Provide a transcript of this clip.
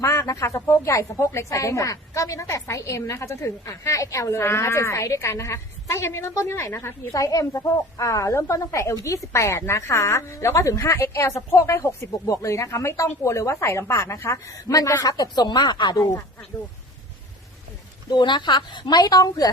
มากนะคะสะโพกใหญ่สะโพกเล็กใส่ได้หมด ค่ะก็มีตั้งแต่ไซส์ M นะคะจนถึง5XL เลยนะคะ ใช่ 7ไซส์ด้วยกันนะคะไซส์ M นี่เริ่มต้นที่ไหนนะคะพี่ ไซส์ M สะโพกเริ่มต้นตั้งแต่ L 28 นะคะ แล้วก็ถึง 5XL สะโพกได้ 60 บวกๆเลยนะคะ ไม่ต้องกลัวเลยว่าใส่ลำบากนะคะ มันกระชับเก็บทรงมากดู ค่ะอ่ะดู ดูนะคะ ไม่ต้องเผื่อ